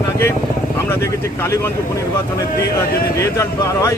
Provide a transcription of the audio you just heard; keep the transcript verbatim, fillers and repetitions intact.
আগে আমরা দেখেছি কালীগঞ্জ উপনির্বাচনের যেদিন রেজাল্ট বার হয়।